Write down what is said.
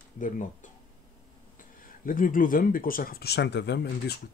They're not. Let me glue them because I have to center them, and this will